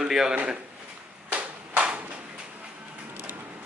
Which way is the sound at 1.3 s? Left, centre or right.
Right.